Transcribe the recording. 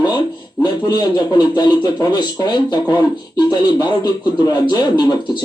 Napoleon যখন ইতালিতে প্রবেশ করেন তখন ইতালি 12টি ক্ষুদ্র রাজ্যে বিভক্ত ছিল।